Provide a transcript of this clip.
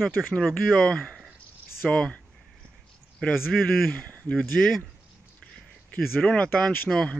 Tehnologijo so razvili ljudje, ki zelo natančno